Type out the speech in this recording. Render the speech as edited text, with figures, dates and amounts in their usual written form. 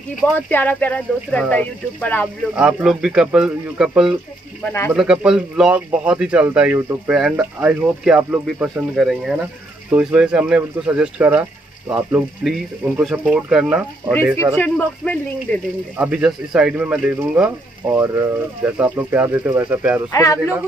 कि बहुत प्यारा प्यारा दोस्त रहता है यूट्यूब पर। आप लोग भी कपल मतलब कपल व्लॉग बहुत ही चलता है यूट्यूब पे, and I hope कि आप लोग भी पसंद करेंगे, है ना। तो इस वजह से हमने उनको सजेस्ट करा, तो आप लोग प्लीज़ उनको सपोर्ट करना। और डिस्क्रिप्शन बॉक्स में लिंक दे देंगे, अभी जस्ट इस साइड में मैं दे दूंगा, और जैसा आप लोग प्यार देते हो वैसा प्यार उसको भी देना।